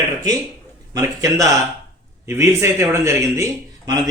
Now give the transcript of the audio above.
కి మనకి కింద ఈ వీల్స్ అయితే ఇవ్వడం జరిగింది. మనం.